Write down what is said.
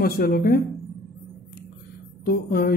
Muscle, okay. तो।